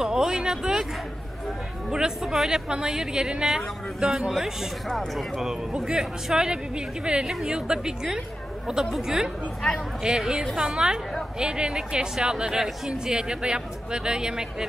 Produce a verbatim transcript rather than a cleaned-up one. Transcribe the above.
Oynadık. Burası böyle panayır yerine dönmüş. Çok kalabalık. Bugün şöyle bir bilgi verelim. Yılda bir gün, o da bugün, e, insanlar evlerindeki eşyaları, ikinci el ya da yaptıkları yemekleri.